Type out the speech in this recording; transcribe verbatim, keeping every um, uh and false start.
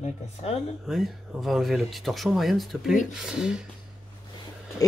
La casserole. Oui, on va enlever le petit torchon, Marianne, s'il te plaît. Oui.